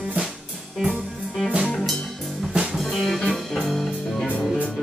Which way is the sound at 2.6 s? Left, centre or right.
Centre.